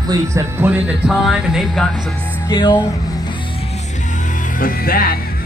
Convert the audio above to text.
Athletes have put in the time and they've got some skill, but that